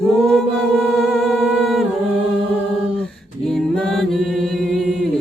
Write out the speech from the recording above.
고마워라 임마누엘.